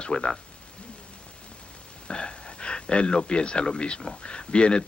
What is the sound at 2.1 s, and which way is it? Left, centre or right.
Speech, left.